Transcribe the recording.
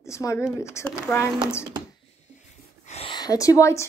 This is my Rubik's brand. A 2x2.